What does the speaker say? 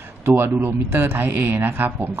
ตัว Durometer Type A นะครับผม